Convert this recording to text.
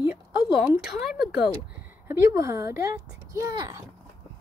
A long time ago. Have you ever heard that? Yeah.